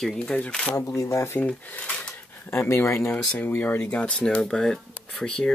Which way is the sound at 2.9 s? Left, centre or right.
Left.